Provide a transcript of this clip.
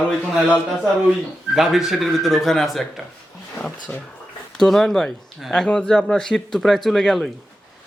ওই কোনায় লালটা আছে, আর ওই গাভীর শেডের ভিতরে ওখানে আছে একটা। আচ্ছা, তো নয়ন ভাই, এখন হচ্ছে আপনার শীত তো প্রায় চলে গেলই।